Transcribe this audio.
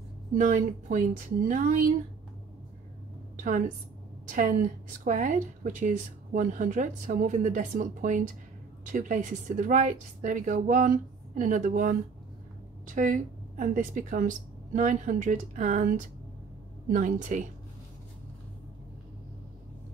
9.9 times 10 squared, which is 100. So moving the decimal point two places to the right. So there we go, 1 and another 1, 2, and this becomes 990.